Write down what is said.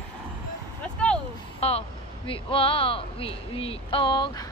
Let's go! We.